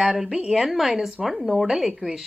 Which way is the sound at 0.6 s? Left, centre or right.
Centre.